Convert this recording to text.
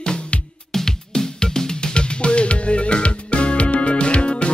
Vuelve.